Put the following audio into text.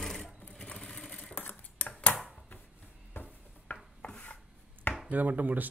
இதை மட்டும் முடிச்சுட்டு.